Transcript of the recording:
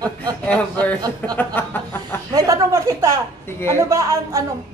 Ever. May tanong ba kita? Sige. Ano ba ang ano?